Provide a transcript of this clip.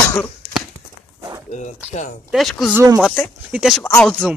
Така. Тешко зумати и тешко аутзум.